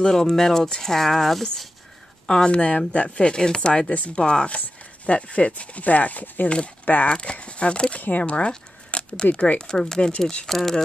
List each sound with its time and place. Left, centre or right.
0.0 s speech: centre
2.5 s speech: left
3.9 s speech: left
4.2 s speech: left
7.1 s speech: left
9.6 s speech: centre
10.5 s speech: centre